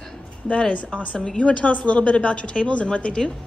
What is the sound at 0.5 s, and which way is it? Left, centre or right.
A woman's voice, left.